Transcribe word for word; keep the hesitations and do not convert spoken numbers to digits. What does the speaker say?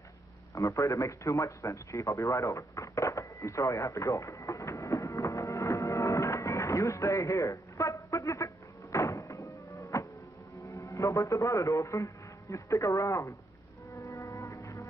I'm afraid it makes too much sense, Chief. I'll be right over. I'm sorry I have to go. You stay here. But, but, Mister... No buts about it, Olson. You stick around.